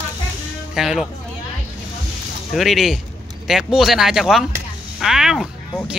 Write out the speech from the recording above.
แทงเลยลูก ถือดีๆ แตกปู้ใส่หน้าเจ้าของ อ้าว โอเค